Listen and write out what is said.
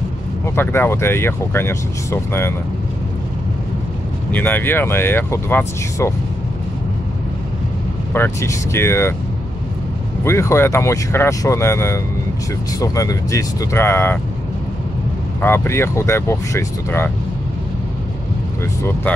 Ну, тогда вот я ехал, конечно, часов, наверное, не наверное, я ехал 20 часов. Практически выехал я там очень хорошо, наверное, часов, наверное, в 10 утра, а приехал, дай бог, в 6 утра. То есть вот так.